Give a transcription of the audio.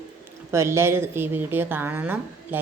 അപ്പോൾ എല്ലാവരും ഈ വീഡിയോ കാണണം.